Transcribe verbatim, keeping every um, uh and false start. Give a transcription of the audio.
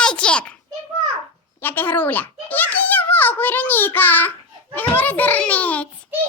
Зайчик! Я тигруля. Який я вовк, Вероніка? Не говори дурниць.